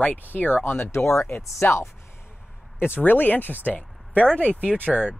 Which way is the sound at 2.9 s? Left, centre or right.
Left.